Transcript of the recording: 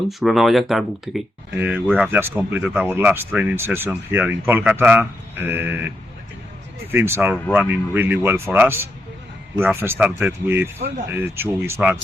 শুনে নেওয়া যাক তার মুখ থেকেই। We have just completed our last training session here in Kolkata. Things are running really well for us. We have started with 2 weeks back.